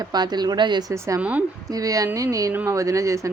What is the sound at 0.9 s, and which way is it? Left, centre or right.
Speech, right.